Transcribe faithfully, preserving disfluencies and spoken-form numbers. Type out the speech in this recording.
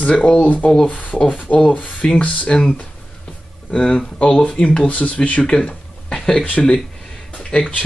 The all, all of, of all of things and uh, all of impulses which you can actually actually.